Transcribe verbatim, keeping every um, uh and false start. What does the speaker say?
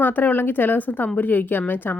മാത്രമേ ഉള്ളെങ്കിൽ ചില ദിവസം തമ്പുരു ചോദിക്കും, അമ്മേ.